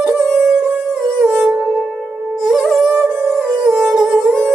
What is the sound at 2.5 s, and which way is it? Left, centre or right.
Music, centre.